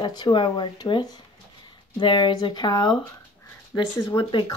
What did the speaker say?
That's who I worked with. There is a cow. This is what they